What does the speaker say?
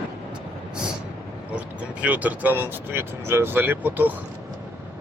Борткомп'ютер там он стоїть, він вже взагалі потух.